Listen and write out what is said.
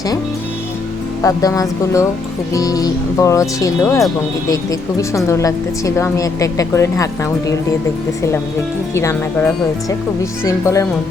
পাবদা মাছগুলো খুবই বড় ছিল এবং দেখতে খুবই সুন্দর লাগতেছিল। আমি একটা একটা করে ঢাকনা উল্টিয়ে উল্টিয়ে দেখতেছিলাম যে কি কি রান্না করা হয়েছে। খুবই সিম্পলের মধ্যে।